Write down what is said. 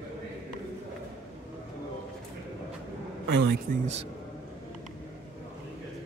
I like these.